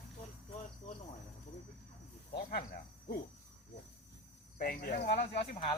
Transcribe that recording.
ตัวหน่อยนะครับ 2,000 แล้ว แปลงเดียว ว่าเราสิเอา 15